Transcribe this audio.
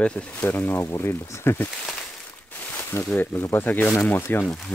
Veces espero no aburrirlos. No sé, lo que pasa es que yo me emociono.